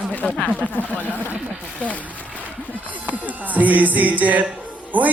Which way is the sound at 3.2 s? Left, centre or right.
Right.